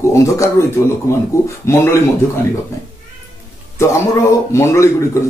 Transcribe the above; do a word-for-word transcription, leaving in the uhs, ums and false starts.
ଅନ୍ଧକାର ରହିଥିବା ଲୋକମାନଙ୍କୁ ମଣ୍ଡଳୀ ମଧ୍ୟକୁ ଆଣିବା ପାଇଁ। ତ ଆମର ମଣ୍ଡଳୀ ଗୁଡ଼ିକରେ।